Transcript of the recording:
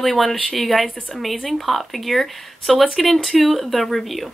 Really wanted to show you guys this amazing pop figure, so let's get into the review.